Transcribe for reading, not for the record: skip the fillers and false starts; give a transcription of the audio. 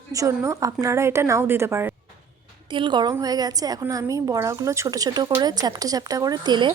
জন্য আপনারা এটা নাও দিতে পারেন। তেল গরম হয়ে গেছে, এখন আমি বড়াগুলো ছোট ছোট করে চ্যাপটা চ্যাপটা করে তেলে।